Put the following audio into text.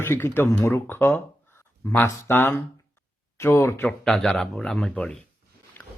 শিক্ষিত মূর্খ, মাস্তান, চোর চোট্টা যারা আমি বলি।